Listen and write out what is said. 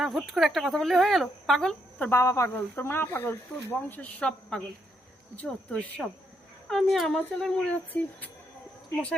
হুট করে একটা কথা বললে হয়ে গেল পাগল, তোর বাবা পাগল, তোর মা পাগল, তোর বংশের সব পাগল, যত সব। আমি আমার ছেলে মরে যাচ্ছি মশা।